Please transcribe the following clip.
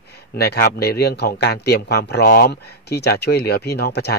นะครับในเรื่องของการเตรียมความพร้อมที่จะช่วยเหลือพี่น้องประชา